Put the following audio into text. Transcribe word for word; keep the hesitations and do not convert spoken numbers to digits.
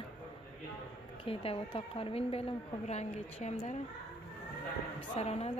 که در اتاق آروین بیلم. خوب رنگ چی هم داره، پسرانه.